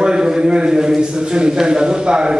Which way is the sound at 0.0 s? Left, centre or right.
Centre.